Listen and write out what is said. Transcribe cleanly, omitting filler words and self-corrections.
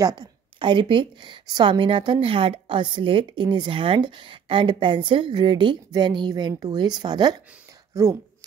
जाता। I repeat, Swaminathan had a slate in his hand and pencil ready when he went to his father room.